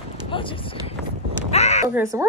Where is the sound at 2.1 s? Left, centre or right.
Centre.